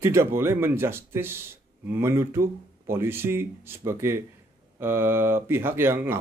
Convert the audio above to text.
Tidak boleh menjustis, menuduh polisi sebagai pihak yang